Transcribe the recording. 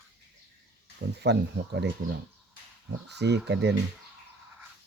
เพิ่นฟันหกก็ได้พี่น้อง 64กระเด็น